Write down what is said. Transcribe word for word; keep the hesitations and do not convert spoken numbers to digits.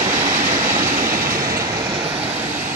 (no speech)